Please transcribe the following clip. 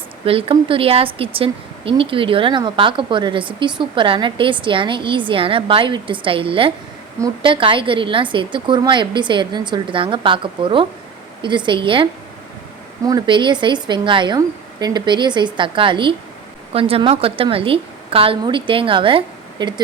Welcome to Riyas kitchen. இன்றைக்கி வீடியோவில் நம்ம பார்க்க போகிற ரெசிபி சூப்பரான டேஸ்டியான ஈஸியான பாய் வீட்டு ஸ்டைலில் முட்டை காய்கறிலாம் சேர்த்து குருமா எப்படி செய்கிறதுன்னு சொல்லிட்டு தாங்க பார்க்க போகிறோம். இது செய்ய 3 பெரிய சைஸ் வெங்காயம், 2 பெரிய சைஸ் தக்காளி, கொஞ்சமாக கொத்தமல்லி, கால் மூடி தேங்காவை எடுத்து.